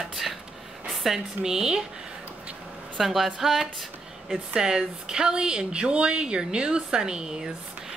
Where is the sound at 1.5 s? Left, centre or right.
Centre.